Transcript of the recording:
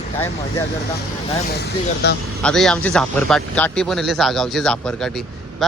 काय मजा करता, काय मस्ती करता. आता ही आमची झापरपाट काठी पण येले, सागावची झापर काठी.